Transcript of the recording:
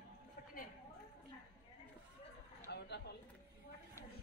আৰু এটা হ'ল।